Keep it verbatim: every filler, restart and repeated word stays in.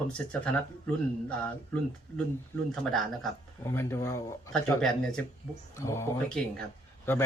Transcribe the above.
ผมจะถนัดรุ่นอ่ารุ่นรุ่นรุ่นธรรมดานะครับ โอ้มันจะว่า ถ้าจอแบนเนี่ยจะบ่บ่บ่ค่อยเก่งครับ จอแบ